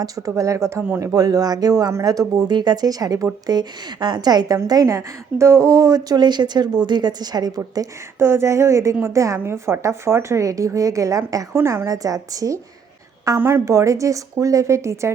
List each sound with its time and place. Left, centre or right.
0.0 s a woman's voice: right
0.9 s speech: right
3.4 s a woman's voice: right
4.5 s a woman's voice: right
6.1 s a woman's voice: right
8.2 s a woman's voice: right
11.5 s a woman's voice: right
13.4 s a woman's voice: right